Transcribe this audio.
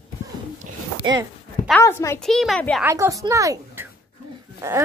Yeah, that was my team area. I got sniped.